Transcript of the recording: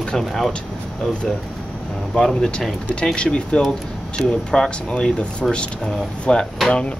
Come out of the bottom of the tank. The tank should be filled to approximately the first flat rung.